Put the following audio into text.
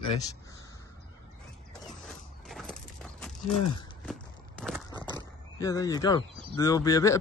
This. Yeah, there you go. There'll be a bit of